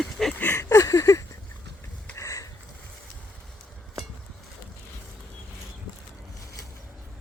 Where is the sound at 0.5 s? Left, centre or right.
Left.